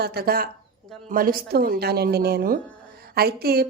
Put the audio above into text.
మలుస్తూ ఉంటానండి నేను. అయితే.